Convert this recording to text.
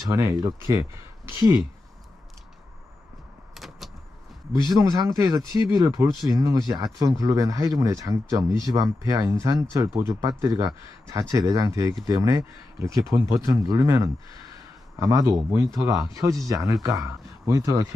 전에 이렇게 키 무시동 상태에서 TV를 볼 수 있는 것이 아트원 글로밴 하이리무의 장점. 20A 인산철 보조 배터리가 자체 내장되어 있기 때문에 이렇게 본 버튼 누르면은 아마도 모니터가 켜지지 않을까. 모니터가.